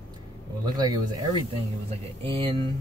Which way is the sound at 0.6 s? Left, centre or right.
Centre.